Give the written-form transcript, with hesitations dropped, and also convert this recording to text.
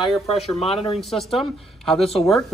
Tire pressure monitoring system. How this will work,